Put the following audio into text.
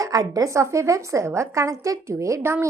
Address of a web server connected to a domain.